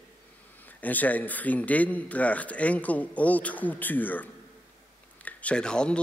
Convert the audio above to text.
En zijn vriendin draagt enkel haute couture. Zijn handel.